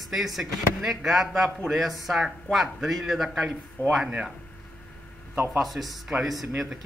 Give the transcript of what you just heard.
Assistência aqui negada por essa quadrilha da Califórnia. Então faço esse esclarecimento aqui.